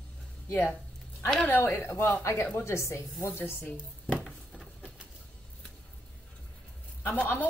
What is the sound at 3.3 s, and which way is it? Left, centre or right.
Speech, left.